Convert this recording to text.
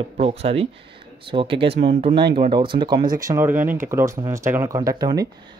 ఎప్పుడో ఒకసారి. So okay guys, మనం ఉంటున్నా. ఇంకా డౌట్స్ ఉంటే కామెంట్ సెక్షన్లో కానీ, ఇంకెక్కడ డౌట్స్ ఉంటే ఇన్స్టాగ్రామ్లో కాంటాక్ట్ అవ్వండి.